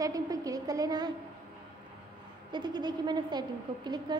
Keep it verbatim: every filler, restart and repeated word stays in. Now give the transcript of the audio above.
Setting पर click कर लेना है। जैसे कि देखिए मैंने सेटिंग को क्लिक कर।